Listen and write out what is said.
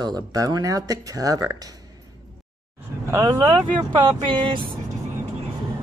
Pull a bone out the cupboard. I love you, puppies.